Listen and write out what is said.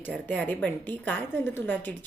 विचारते, अरे बंटी, काय झालं तुला? चिडचिड.